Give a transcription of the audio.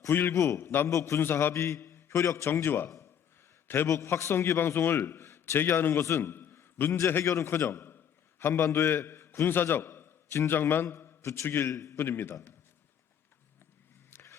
9.19 남북 군사합의 효력 정지와 대북 확성기 방송을 재개하는 것은 문제 해결은커녕 한반도의 군사적 긴장만 부추길 뿐입니다.